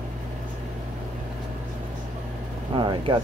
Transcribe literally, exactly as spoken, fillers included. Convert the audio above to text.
All right, got